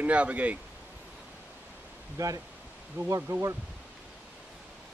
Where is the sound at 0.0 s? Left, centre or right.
Centre.